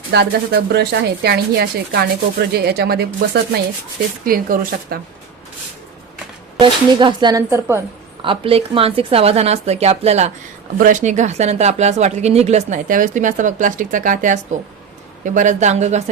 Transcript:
दात घासाचा ब्रश आहे त्यानेही असे कानेकोपरं जे याच्यामध्ये बसत नाही तेच क्लीन करू शकता. ब्रशनी घासल्यानंतर पण आपलं एक मानसिक समाधान असतं की आपल्याला ब्रशनी घासल्यानंतर आपल्याला असं वाटलं की निघलंच नाही. त्यावेळेस तुम्ही असं बघ, प्लास्टिकचा कात्या असतो, ते बऱ्याचदा अंग घासायला.